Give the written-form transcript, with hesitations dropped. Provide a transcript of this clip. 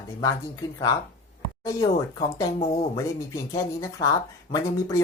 ได้มากยิ่งขึ้นครับ ประโยชน์ของแตงโมไม่ได้มีเพียงแค่นี้นะครับ มันยังมีประโยชน์